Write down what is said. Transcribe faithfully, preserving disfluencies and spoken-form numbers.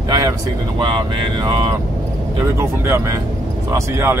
Y'all haven't seen in a while, man. And uh, yeah, we go from there, man. So I'll see y'all later.